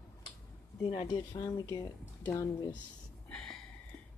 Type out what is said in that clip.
Then I did finally get done with.